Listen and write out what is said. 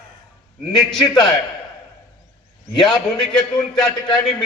निश्चित आहे. या भूमिकेतून त्या ठिकाणी.